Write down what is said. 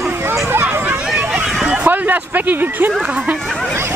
Voll in das speckige Kind rein.